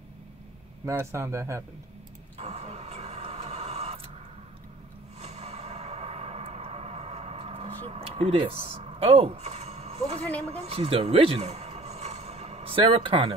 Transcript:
Last time that happened. Who this? Oh. What was her name again? She's the original. Sarah Connor.